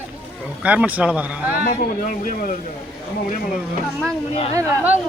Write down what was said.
Garments வேலை பார்க்குறான். அம்மா அப்பா கொஞ்ச நாள் முடியாம இருக்காங்க. அம்மா முடியாம இருக்காங்க. அம்மாவுக்கு முடியாது.